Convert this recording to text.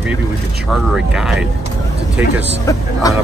Maybe we could charter a guide to take us on a